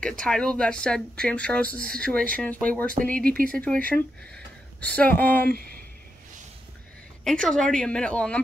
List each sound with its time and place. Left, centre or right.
0.2 s speech: centre
5.4 s speech: right
7.2 s speech: centre